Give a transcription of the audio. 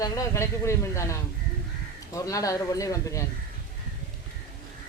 கூட கிடைக்கக்கூடிய மீன் தானே. ஒரு நாள் அதில் பண்ணிடுவோம் பிரியாணி.